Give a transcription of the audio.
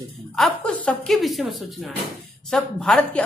आपको सबके विषय में सोचना है, सब भारत के।